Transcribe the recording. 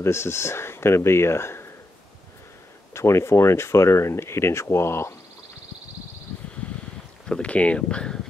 This is going to be a 24-inch footer and 8-inch wall for the camp.